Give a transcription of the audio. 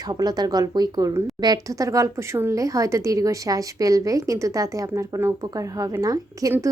সফলতার গল্পই করুন। ব্যর্থতার গল্প শুনলে হয়তো দীর্ঘ শ্বাস ফেলবে, কিন্তু তাতে আপনার কোনো উপকার হবে না। কিন্তু